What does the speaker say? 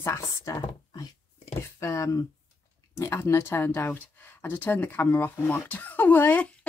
Disaster if it hadn't turned out. I'd have turned the camera off and walked away.